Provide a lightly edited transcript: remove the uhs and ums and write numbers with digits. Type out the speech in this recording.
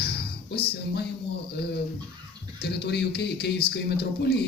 Ось маємо територію Київської митрополії.